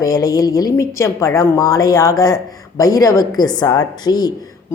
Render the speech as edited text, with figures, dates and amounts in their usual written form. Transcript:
வேளையில் எலுமிச்சம் பழம் மாலையாக பைரவருக்கு சாற்றி.